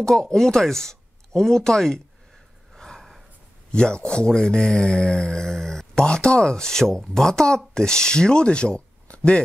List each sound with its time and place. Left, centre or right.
0.0 s speech: centre
2.8 s gasp: centre
3.7 s speech: centre